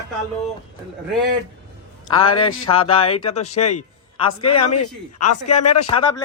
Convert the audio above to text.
কালো, রেড। আরে সাদা, এইটা তো সেই। আজকে আমি একটা সাদা।